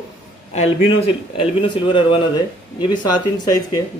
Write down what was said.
Albino silver arowanas है, ये भी 7 इंच साइज़ के।